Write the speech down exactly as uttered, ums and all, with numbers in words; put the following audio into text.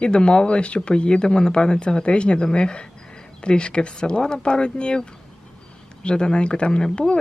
І домовилися, що поїдемо, напевно, цього тижня до них трішки в село на пару днів. Вже давненько там не були.